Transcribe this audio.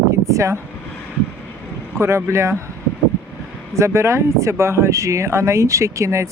Кінця корабля забираються багажі, а на інший кінець.